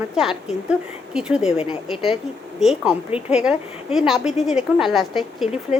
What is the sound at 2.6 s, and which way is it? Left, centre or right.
A woman's voice, centre.